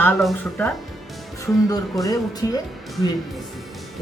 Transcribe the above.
লাল অংশটা সুন্দর করে উঠিয়ে ধুয়ে নিয়েছি।